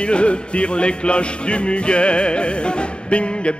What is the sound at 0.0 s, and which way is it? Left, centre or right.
Music, left.